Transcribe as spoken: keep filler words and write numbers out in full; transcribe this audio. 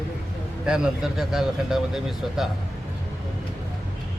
त्यानंतरच्या कालखंडामध्ये मी स्वतः.